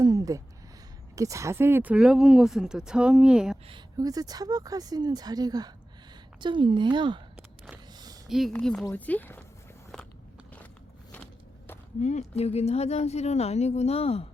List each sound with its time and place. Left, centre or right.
0.0 s a sound: centre
1.1 s speech: centre
3.7 s a woman's voice: centre
7.9 s a sound: centre
8.3 s speech: centre
11.9 s a woman's voice: left